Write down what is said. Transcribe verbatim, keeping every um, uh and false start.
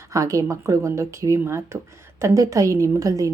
ಹಾಗೆ ಮಕ್ಕಳಿಗೊಂದು ಕಿವಿ ಮಾತು, ತಂದೆ ತಾಯಿ ನಿಮಗಲ್ಲದೆ.